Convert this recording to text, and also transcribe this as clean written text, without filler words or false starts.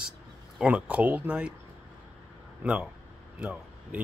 On a cold night? No, no.